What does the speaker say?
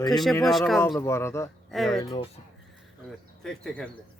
Köşe Dayım yeni araba boş kalmış. aldı bu arada. Evet. Hayırlı olsun. Evet. Tek tekerli.